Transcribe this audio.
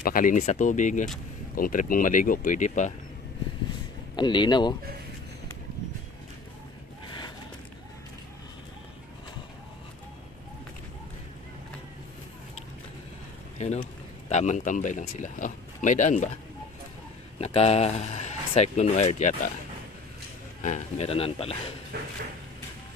Napakalinis sa tubig. Kung trip mong maligo, pwede pa. Ang linaw oh. Ayan oh. Tamang tambay lang sila. Oh, may daan ba? Naka cyclone wired yata. Ah, meron na pala.